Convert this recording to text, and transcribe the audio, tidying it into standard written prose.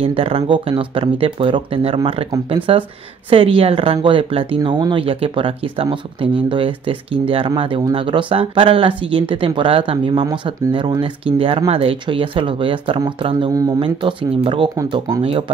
Siguiente rango que nos permite poder obtener más recompensas sería el rango de platino 1, ya que por aquí estamos obteniendo este skin de arma de una Groza. Para la siguiente temporada también vamos a tener una skin de arma, de hecho ya se los voy a estar mostrando en un momento. Sin embargo, junto con ello,